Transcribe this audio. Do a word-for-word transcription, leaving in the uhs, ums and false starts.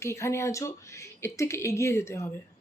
এখানে আছো, এর থেকে এগিয়ে যেতে হবে।